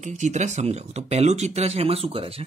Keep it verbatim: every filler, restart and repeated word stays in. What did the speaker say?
એક ચિત્ર સમજાવું. તો પહેલું ચિત્ર છે એમાં શું કરે છે?